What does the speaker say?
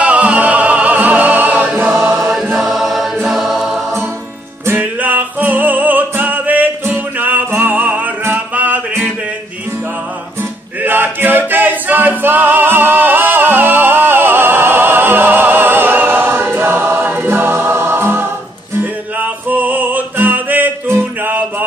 En la jota de tu Navarra, madre bendita, la que hoy te ensalza. En la jota de tu Navarra.